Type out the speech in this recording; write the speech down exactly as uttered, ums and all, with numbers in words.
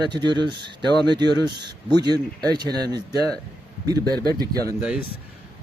Ediyoruz, devam ediyoruz. Bugün Erkene'mizde bir berber dükkanındayız.